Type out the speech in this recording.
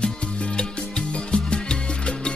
(no speech)